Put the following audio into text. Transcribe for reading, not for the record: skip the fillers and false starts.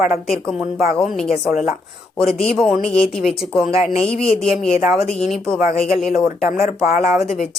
படத்திற்கு முன்பாகவும் நீங்கள் சொல்லலாம். ஒரு தீபம் ஒன்று ஏற்றி வச்சுக்கோங்க. நெய்வேத்தியம் ஏதாவது இனிப்பு வகைகள் இல்லை ஒரு டம்ளர் பாலாவது வச்சு.